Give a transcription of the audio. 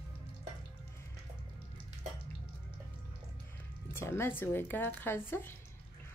Nti amazzi we gaakaze.